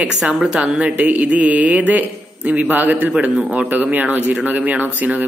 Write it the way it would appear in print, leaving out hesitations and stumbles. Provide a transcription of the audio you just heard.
example തന്നിട്ട് ഇത് ഏത് വിഭാഗത്തിൽ പെടുന്നു, ഓട്ടോഗമിയാണോ ജീറ്റോണോഗമിയാണോ